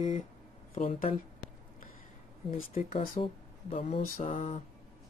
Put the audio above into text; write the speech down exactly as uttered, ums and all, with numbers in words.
Frontal. En este caso vamos a